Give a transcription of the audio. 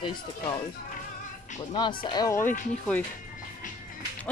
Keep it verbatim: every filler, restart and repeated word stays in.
Isto kao i kod nas. Evo ovih njihovih.